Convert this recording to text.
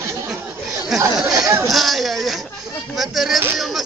Ay, ay, ay. Me estoy riendo yo más.